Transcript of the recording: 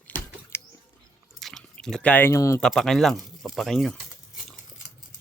Hanggat kaya nyong papakin lang. Papakin nyo.